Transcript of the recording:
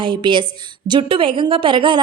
IPS. జుట్టు వేగంగా పెరగాల?